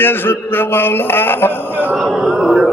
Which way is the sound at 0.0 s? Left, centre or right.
Left.